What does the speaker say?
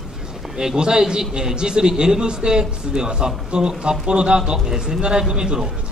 5歳児、G3 エルムステークスでは札幌ダート、1700mを。